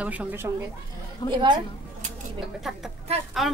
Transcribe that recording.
সঙ্গে সঙ্গে। এবার থাক থাক থাক আমার।